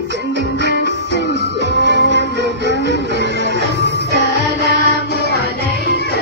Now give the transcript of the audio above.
Sending blessings to all Muhammad. Assalamu.